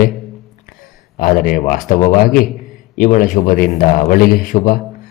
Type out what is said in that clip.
ಆದರೆ ವಾಸ್ತವವಾಗಿ ಇವಳ ಶುಭದಿಂದ ಅವಳಿಗೆ ಶುಭ.